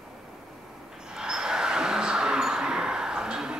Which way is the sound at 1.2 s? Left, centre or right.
Centre.